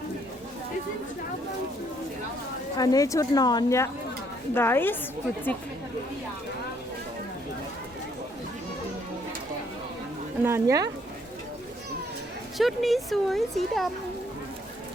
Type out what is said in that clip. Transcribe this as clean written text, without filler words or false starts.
อันนี้ชุดนอนยะ Da ist putzig. นอนยะ ชุดนี้สวยสีดำ。